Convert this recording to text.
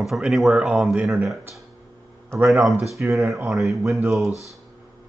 From anywhere on the internet. Right now I'm just viewing it on a Windows.